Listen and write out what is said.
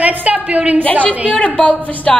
Let's start building something. Let's just build a boat for starters.